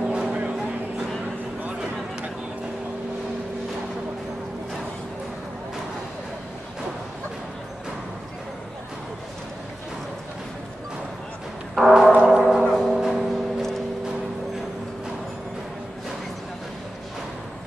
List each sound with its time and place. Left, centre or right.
0.0 s vehicle: centre
11.7 s music: centre
12.3 s gong: centre
12.7 s music: centre